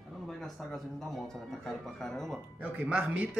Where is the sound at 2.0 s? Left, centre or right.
Centre.